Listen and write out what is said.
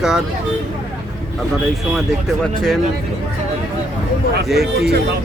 আপনারা এই সময় দেখতে পাচ্ছেন যে একটি